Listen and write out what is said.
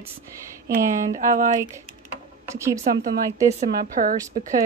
And I like to keep something like this in my purse because